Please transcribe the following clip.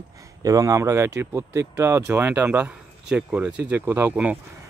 এবং আমরা গাড়িটির প্রত্যেকটা জয়েন্ট আমরা চেক করেছি যে কোথাও কোনো